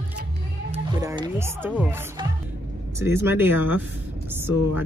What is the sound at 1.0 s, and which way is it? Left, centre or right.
Speech, centre.